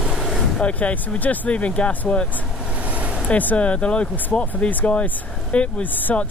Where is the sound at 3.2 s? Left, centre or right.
Left.